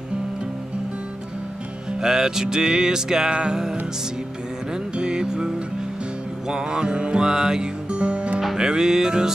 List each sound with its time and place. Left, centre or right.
2.0 s music: centre
4.9 s music: centre
6.5 s music: centre